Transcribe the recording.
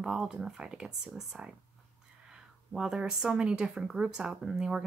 Involved in the fight against suicide. While there are so many different groups out in the